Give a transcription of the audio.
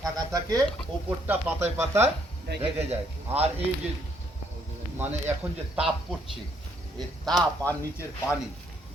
ফাঁকা থাকে, ওপরটা পাতায় পাতায় ঢেকে যায়। আর এই যে মানে এখন যে তাপ পড়ছে, এই তাপ আর নিচের পানি।